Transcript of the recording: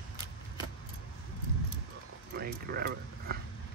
Let me grab it.